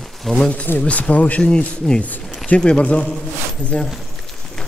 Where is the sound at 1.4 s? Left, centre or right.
Centre.